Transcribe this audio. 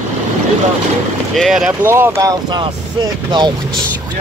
Yeah, that blower valve sounds sick though.